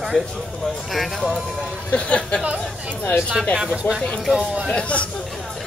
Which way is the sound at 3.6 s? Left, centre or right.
Centre.